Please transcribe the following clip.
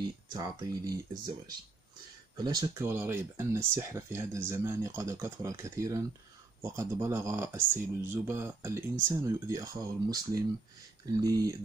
تعطيل الزواج. فلا شك ولا ريب أن السحر في هذا الزمان قد كثر كثيرا، وقد بلغ السيل الزبا. الإنسان يؤذي أخاه المسلم.